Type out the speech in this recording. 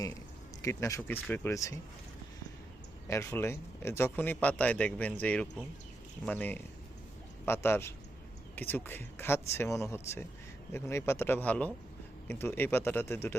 কীটনাশক স্প্রে করেছি। এর ফলে যখনই পাতায় দেখবেন যে এরকম মানে পাতার কিছু খাচ্ছে মনে হচ্ছে, দেখুন এই পাতাটা ভালো, কিন্তু এই পাতাটাতে দুটো।